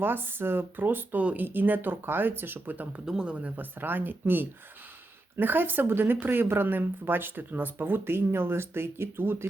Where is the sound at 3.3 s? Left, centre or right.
Right.